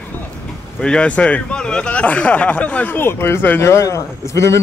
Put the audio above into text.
What you guys saying? What are you saying? You alright? It's been a minute.